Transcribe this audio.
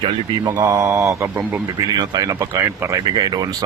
Jollibee, mga kabrumbrum, bibili na tayo ng pagkain para ibigay doon sa